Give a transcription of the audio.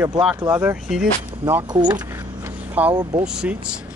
Black leather, heated, not cooled, power both seats.